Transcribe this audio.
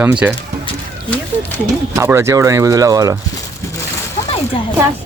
જમશે. આપણો ચેવડો ને એ બધું લાવો, હાલો.